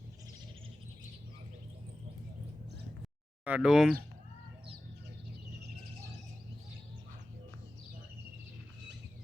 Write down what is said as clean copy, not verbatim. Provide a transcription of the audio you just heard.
આ ડોમ.